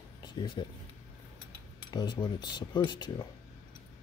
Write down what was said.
See if it does what it's supposed to.